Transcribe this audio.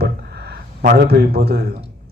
But மழை பெய்யும்போது.